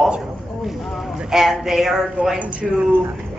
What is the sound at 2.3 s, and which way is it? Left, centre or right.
Speech, right.